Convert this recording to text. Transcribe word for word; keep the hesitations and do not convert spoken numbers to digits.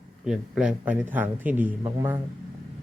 เปลี่ยนแปลงไปในทางที่ดีมากๆ